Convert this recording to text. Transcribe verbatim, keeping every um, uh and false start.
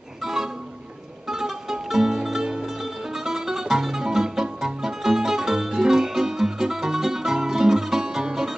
(no speech)